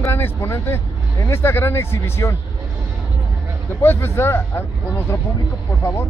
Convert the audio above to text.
Gran exponente en esta gran exhibición. ¿Te puedes presentar con nuestro público, por favor?